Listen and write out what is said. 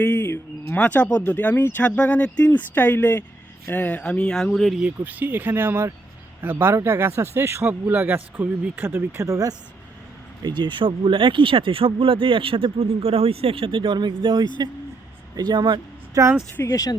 এই মাচা পদ্ধতি আমি ছাদ বাগানে তিন স্টাইলে আমি আঙুরের ইয়ে করছি। এখানে আমার 12টা গাছ আছে, সবগুলা গাছ খুবই বিখ্যাত বিখ্যাত গাছ। এই যে সবগুলা একই সাথে, সবগুলাতেই একসাথে প্রুনিং করা হয়েছে, একসাথে ডরমেক্স দেওয়া হয়েছে। এই যে আমার ট্রান্সফিগেশন।